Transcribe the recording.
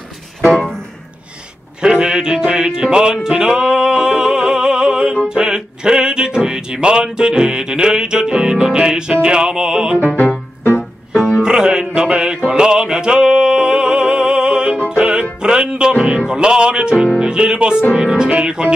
Che di mantinente, che di mantinente, nel giardino discendiamo. Prendo me con la mia gente, prendo me con la mia gente, il boschetto circondiamo.